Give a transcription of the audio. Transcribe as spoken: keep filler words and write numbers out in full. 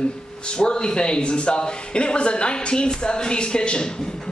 Swirly things and stuff. And it was a nineteen seventies kitchen.